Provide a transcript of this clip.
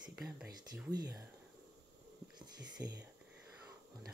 C'est bien, bah, il dit oui. Il dit, c'est, on a